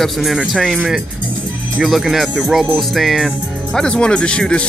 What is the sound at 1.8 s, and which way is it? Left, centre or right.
Speech, centre.